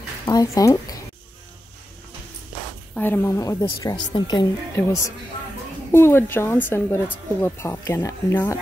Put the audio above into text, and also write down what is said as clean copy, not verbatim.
I think. I had a moment with this dress thinking it was Hula Johnson, but it's Hula Popkin. Not